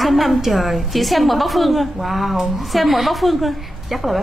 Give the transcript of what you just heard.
8 năm trời chị xem mỗi Bác Phương thôi. Wow. Xem mỗi Bác Phương thôi. Chắc là.